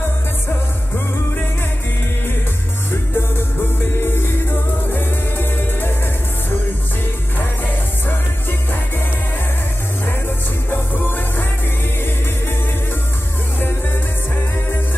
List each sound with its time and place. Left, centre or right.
2.9 s music: left
7.3 s music: left
10.7 s music: left